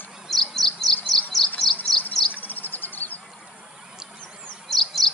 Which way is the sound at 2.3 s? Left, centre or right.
Left.